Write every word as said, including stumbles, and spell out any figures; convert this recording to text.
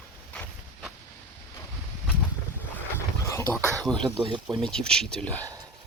Так виглядає пам'яті вчителя.